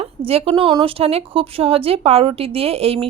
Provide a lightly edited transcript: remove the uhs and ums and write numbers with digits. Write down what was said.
যে কোনো অনুষ্ঠানে খুব সহজে পাউরুটি দিয়ে এই